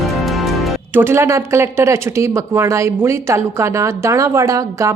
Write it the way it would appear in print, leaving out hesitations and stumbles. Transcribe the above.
ચોટીલા નાયબ collector HT મકવાણાએ Muli તાલુકાના દાણાવાડા ગામ.